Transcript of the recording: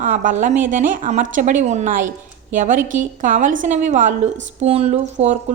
ఆ బల్ల మీదనే అమర్చబడి ఉన్నాయి. ఎవరికి కావలసినవి వాళ్ళు స్పూన్లు, ఫోర్కులు.